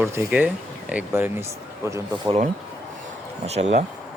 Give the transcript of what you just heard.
থেকে একবারে নিচ পর্যন্ত ফলন মাশাআল্লাহ।